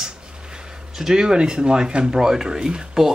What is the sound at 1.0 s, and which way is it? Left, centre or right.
Speech, centre.